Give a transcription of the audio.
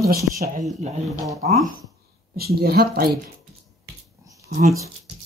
باش نشعل على البوطه باش نديرها طيب. هانت.